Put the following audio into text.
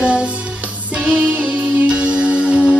Just see you.